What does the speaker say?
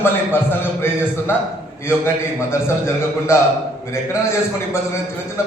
మళ్ళీ పర్సనల్గా ప్రే చేస్తున్నా, ఇది ఒకటి మదర్సాలు జరగకుండా మీరు ఎక్కడైనా చేసుకుని ఇబ్బంది లేదు. చిన్న చిన్న.